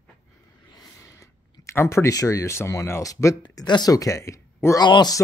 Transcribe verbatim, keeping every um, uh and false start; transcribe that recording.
I'm pretty sure you're someone else, but that's okay. We're all